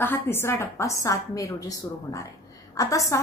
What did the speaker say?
हा तिसरा टप्पा 7 मे रोजी सुरू होणार आहे. आता 7